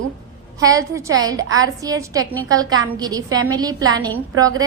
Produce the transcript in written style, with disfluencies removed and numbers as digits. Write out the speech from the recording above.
Health child, RCH technical કામગીરી, family planning progress.